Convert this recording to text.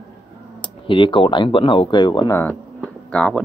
Thì đi câu đánh vẫn là ok, vẫn là cá vẫn.